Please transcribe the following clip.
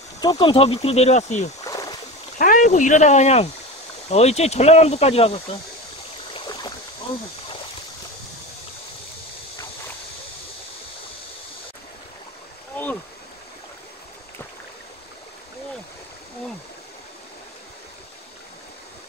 조금 더 밑으로 내려왔어요. 아이고, 이러다가 그냥 이제 전라남도까지 가겠어. 어이구. 어우. 오, 오.